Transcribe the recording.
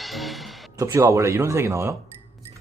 접시가 원래 이런 색이 나와요?